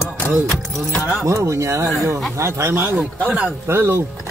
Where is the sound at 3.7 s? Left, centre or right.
Right.